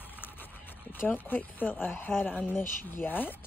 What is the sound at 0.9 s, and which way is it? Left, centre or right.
Speech, centre.